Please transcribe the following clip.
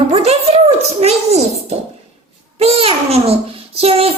Буде зручно їсти. Впевнений, що.